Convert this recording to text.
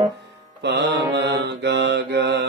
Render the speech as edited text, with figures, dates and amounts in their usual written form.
Pa ma ga ga.